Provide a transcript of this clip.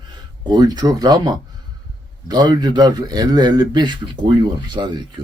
Koyun çoktu ama daha önce daha çok 50-55 bin koyun var sadece.